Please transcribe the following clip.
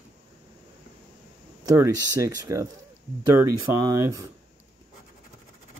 36, got 35.